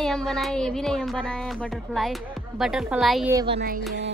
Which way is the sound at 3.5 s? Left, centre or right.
Right.